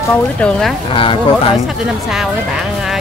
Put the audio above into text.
Cô cái trường đó. À, cô tặng sách để năm sau các bạn.